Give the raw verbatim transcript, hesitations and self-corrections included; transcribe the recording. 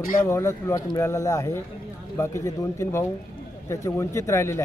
थोरल्या भावालाच plot मिळालेला आहे, बाकीचे दोन तीन भाऊ त्याचे वंचित राहिलेले.